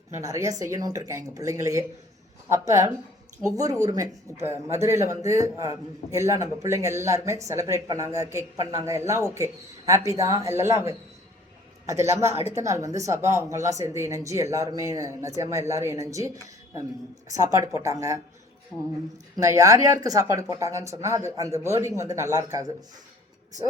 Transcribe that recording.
நான் நிறையா செய்யணுன்ட்டு இருக்கேன் எங்கள் பிள்ளைங்களையே. அப்போ ஒவ்வொரு ஊருமே இப்போ மதுரையில் வந்து எல்லாம் நம்ம பிள்ளைங்க எல்லாருமே செலிப்ரேட் பண்ணாங்க, கேக் பண்ணாங்க, எல்லாம் ஓகே, ஹாப்பி தான் எல்லாம். அது இல்லாமல் அடுத்த நாள் வந்து சபா அவங்கெல்லாம் சேர்ந்து இணைஞ்சு எல்லாருமே நசியம்மா எல்லாரும் இணைஞ்சு சாப்பாடு போட்டாங்க. நான் யார் யாருக்கு சாப்பாடு போட்டாங்கன்னு சொன்னால் அது அந்த வேர்டிங் வந்து நல்லா இருக்காது. ஸோ.